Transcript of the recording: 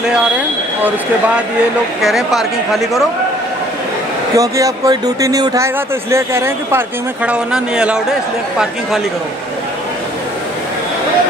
ले आ रहे हैं और उसके बाद ये लोग कह रहे हैं पार्किंग खाली करो, क्योंकि अब कोई ड्यूटी नहीं उठाएगा तो इसलिए कह रहे हैं कि पार्किंग में खड़ा होना नहीं अलाउड है, इसलिए पार्किंग खाली करो।